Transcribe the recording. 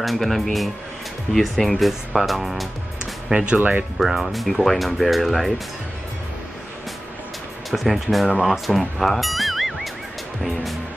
I'm gonna be using this parang medyo light brown. Hindi ko kayo ng very light. Pasensya na lang mga sumpa. Ayan.